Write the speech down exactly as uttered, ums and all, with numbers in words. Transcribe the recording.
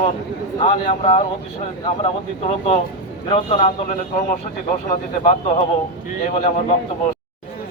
নাহলে আমরা আর অতি আমরা অতি দ্রুত বৃহত্তর আন্দোলনের কর্মসূচি ঘোষণা দিতে বাধ্য হব, এই বলে আমার বক্তব্য।